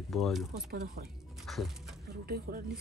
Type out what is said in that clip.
بالو. اوس په نه خوري. روټۍ خوړل.